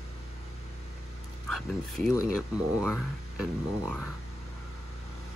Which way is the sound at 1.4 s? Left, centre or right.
Centre.